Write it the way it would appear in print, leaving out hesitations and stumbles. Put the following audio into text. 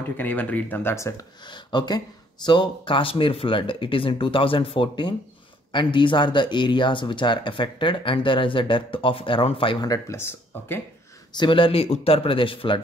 You can even read them. That's it. Okay. So Kashmir flood, it is in 2014, and these are the areas which are affected, and there is a death of around 500 plus. Okay. Similarly, Uttar Pradesh flood.